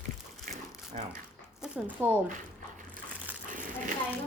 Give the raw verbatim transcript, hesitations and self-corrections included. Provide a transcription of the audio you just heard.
อ้าว กระสุนโฟม ไกลๆ